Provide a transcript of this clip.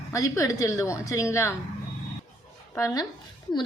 மதிப்பு எடுத்து எழுதுவோம். சரிங்களா? பாருங்கள்.